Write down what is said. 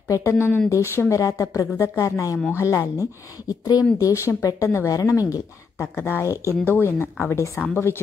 പെട്ടെന്നൊന്നും ദേഷ്യം വരാത്ത പ്രകൃതക്കാരനായ മോഹൻലാലിന് ഇത്രയും ദേഷ്യം പെട്ടെന്ന് വരണമെങ്കിൽ തക്കതായ എന്തോ എന്ന് അവിടെ സംഭവിച്ചിട്ടുണ്ട്.